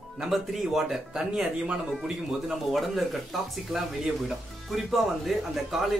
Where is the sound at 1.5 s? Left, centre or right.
Centre.